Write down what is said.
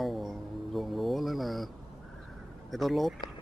Ruộng lúa nữa là cái thốt lốt.